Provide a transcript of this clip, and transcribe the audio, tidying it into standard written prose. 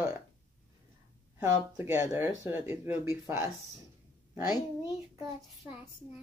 Help together so that it will be fast, right? We've got fast now.